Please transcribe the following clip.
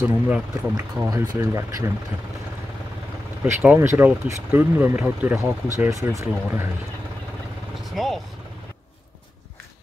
Unwetter, das wir hatten, viel weggeschwemmt hat. Der Bestand ist relativ dünn, weil wir halt durch den Hagel sehr viel verloren haben. Ist es nach?